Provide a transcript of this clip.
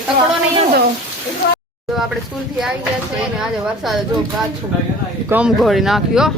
પકડો નહીં તો. તો આપણે સ્કૂલથી આવી ગયા છે અને આજે વરસાદ જો પાછું ગમ ઘોળી નાખ્યો.